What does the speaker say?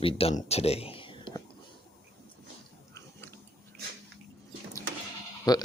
Be done today. But